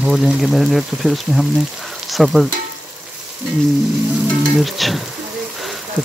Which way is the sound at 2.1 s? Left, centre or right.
Centre.